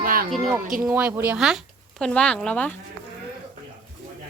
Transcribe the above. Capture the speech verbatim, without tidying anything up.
กินงกกินงวยผู้เดียวฮะ เพิ่นว่างแล้ววะ